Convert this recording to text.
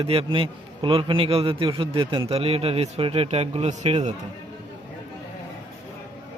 যদি আপনি ক্লোরফেনিকল জাতীয় ওষুধ দিতেন তাহলে এটা রেসপিরেটরি ট্র্যাকগুলো ছেড়ে যেত।